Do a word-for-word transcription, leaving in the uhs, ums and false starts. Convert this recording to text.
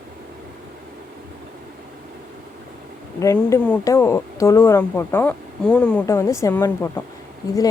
ரெண்டு மூட்டை தொழு உரம் போட்டோம், மூணு மூட்டை வந்து செம்மண் போட்டோம். இதில்.